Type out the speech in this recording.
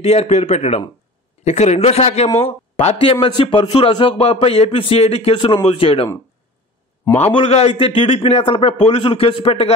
ఎన్టీఆర్ పేరు పెట్టడం. ఇక రెండో శాఖ ఏమో party MLC Paruchuri Ashok బాబుపై AP CID case నమోదు చేయడం. మామూలుగా అయితే టీడీపీ నేతలపై పోలీసులు కేసు పెట్టగా.